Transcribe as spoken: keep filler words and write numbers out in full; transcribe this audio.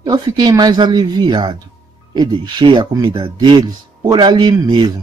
Eu fiquei mais aliviado e deixei a comida deles por ali mesmo.